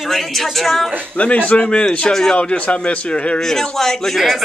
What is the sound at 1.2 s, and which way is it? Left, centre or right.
A man's voice, left.